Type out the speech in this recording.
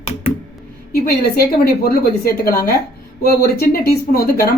இப்போ இதில் சேர்க்க வேண்டிய பொருள் கொஞ்சம் சேர்த்துக்கலாங்க. ஒரு சின்ன டீஸ்பூன் வந்து கரம்